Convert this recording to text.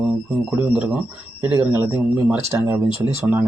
குடி வந்திருக்கோம், வீட்டுக்காரங்க எல்லாத்தையும் உண்மையை மறைச்சிட்டாங்க அப்படின்னு சொல்லி சொன்னாங்க.